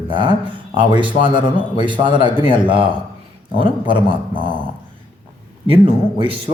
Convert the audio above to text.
ಆ ವೈಶ್ವಾನರನು ವೈಶ್ವಾನರ ಅಗ್ನಿ ಅಲ್ಲ, ಅವನು ಪರಮಾತ್ಮ. ಇನ್ನು.